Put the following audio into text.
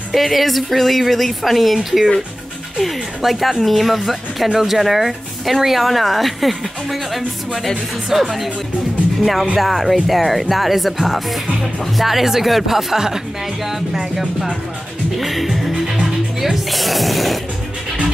It is really, really funny and cute. Like that meme of Kendall Jenner and Rihanna. Oh my god, I'm sweating. This is so funny. Now that right there, that is a puff. That is a good puffa. Mega, mega puffa. We are so